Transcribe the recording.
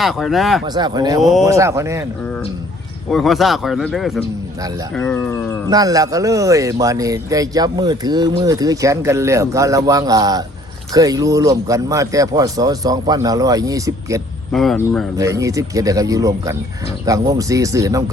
ข่อยแน่ หัวซ่าข่อยแน่ โอ้ หัวซ่าข่อยแน่ เออ โอ้ย หัวซ่าข่อยแน่เด้อ นั่นแหละ เออ นั่นแหละก็เลยมานี่ได้จับมือถือมือถือแขนกันแล้ว ก็ระวัง เคยอยู่ร่วมกันมาแต่ พ.ศ. 2527 แม่น แม่น เออ 27 นะครับ อยู่ร่วมกัน ตั้งวงสีซื่อนำ